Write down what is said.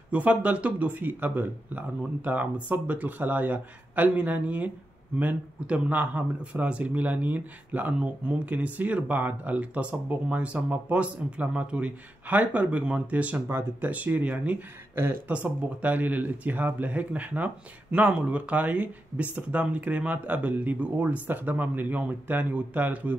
يفضل تبدو فيه قبل، لأنه أنت عم تثبط الخلايا الميلانية وتمنعها من إفراز الميلانين، لأنه ممكن يصير بعد التصبغ ما يسمى post inflammatory hyperpigmentation بعد التقشير، يعني تصبغ تالي للالتهاب. لهيك نحن نعمل وقاية باستخدام الكريمات قبل، اللي بيقول استخدمها من اليوم الثاني والثالث.